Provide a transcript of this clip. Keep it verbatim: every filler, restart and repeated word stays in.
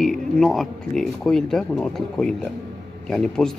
نقط لل coil ده ونقط لل coil ده، يعني positive.